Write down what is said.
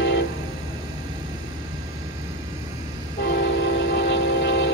(no speech)